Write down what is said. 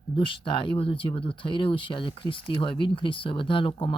દુષ્ટતા, એ બધું જે બધું થઈ રહ્યું છે આજે, ખ્રિસ્તી હોય, બિન ખ્રિસ્તી હોય, બધા લોકોમાં.